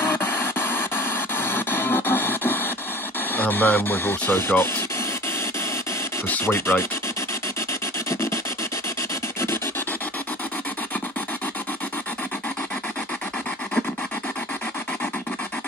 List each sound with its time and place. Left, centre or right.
0.0 s a sound: left
3.3 s speech: left
6.4 s speech: left
8.1 s rub: left